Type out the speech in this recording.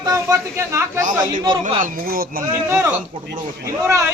9ಕ್ಕೆ 4 ಲಕ್ಷ 200 ರೂಪಾಯಿ. 200, 200.